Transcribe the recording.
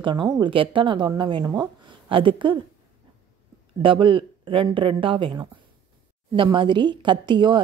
உங்களுக்கு எத்தனை தொன்னை வேணுமோ அதுக்கு டபுள் ரெண்டு ரெண்டாக வேணும். இந்த மாதிரி கத்தியோ.